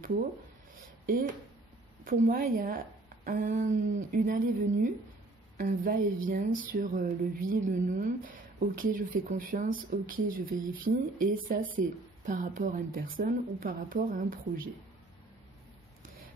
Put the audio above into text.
Pot. Et pour moi, il y a une allée-venue, un va-et-vient sur le oui, le non, ok, je fais confiance, ok, je vérifie, et ça, c'est par rapport à une personne ou par rapport à un projet.